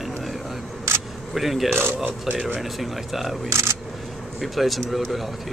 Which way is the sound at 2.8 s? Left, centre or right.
Centre.